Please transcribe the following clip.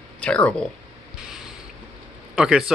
Terrible. Okay, so